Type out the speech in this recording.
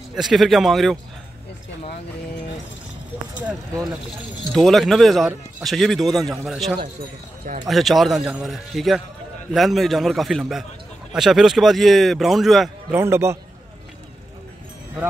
इसके फिर क्या मांग रहे हो? इसके मांग रहे हैं 2,90,000। अच्छा, ये भी दो दांत जानवर है। अच्छा, चार दांत जानवर है, ठीक है। लेंथ में जानवर काफ़ी लंबा है। अच्छा, फिर उसके बाद ये ब्राउन जो है, ब्राउन डब्बा।